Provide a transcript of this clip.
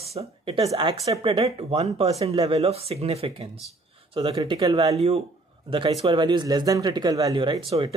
It is accepted at 1% level of significance. So the critical value, the chi-square value is less than critical value, right? So it